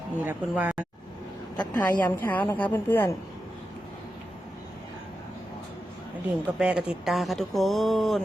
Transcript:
นี่แหละเพื่อนว่า ทักทายยามเช้านะคะเพื่อนๆมาดื่มกาแฟกับจิตตาค่ะทุกคน